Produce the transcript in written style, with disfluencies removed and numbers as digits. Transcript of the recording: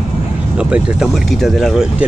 No, pero esta marquita de la